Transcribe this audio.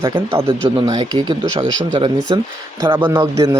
থাকেন তাদের জন্য না, একই কিন্তু সাজেশন, যারা নিচ্ছেন তারা আবার নক দিয়ে।